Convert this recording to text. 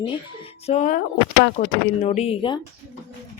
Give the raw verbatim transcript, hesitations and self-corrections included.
So ಉಪ್ಪು ಹಾಕೋತಿದ್ದೀನಿ ನೋಡಿ ಈಗ.